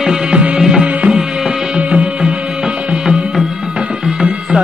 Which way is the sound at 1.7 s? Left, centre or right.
Right.